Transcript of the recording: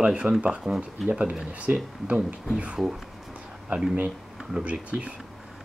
L'iPhone par contre, il n'y a pas de NFC, donc il faut allumer l'objectif.